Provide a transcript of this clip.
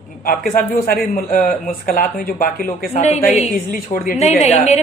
आपके साथ भी वो सारी मुश्किलात हुई जो बाकी लोग के साथ होता है, ये इजीली छोड़ दिया? नहीं, मेरे।